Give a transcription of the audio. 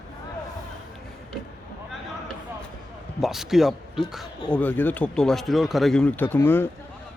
Baskı yaptık. O bölgede top dolaştırıyor Karagümrük takımı.